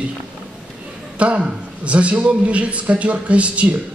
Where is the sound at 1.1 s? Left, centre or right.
Right.